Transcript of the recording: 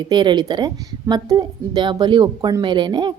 ತೇರು ಎಳಿತಾರೆ. ಮತ್ತು ಬಲಿ ಒಪ್ಕೊಂಡ ಮೇಲೇ.